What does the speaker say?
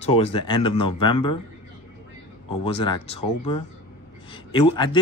Towards the end of November, or was it October? I did.